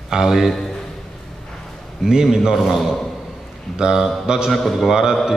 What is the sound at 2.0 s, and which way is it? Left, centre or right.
Speech, centre.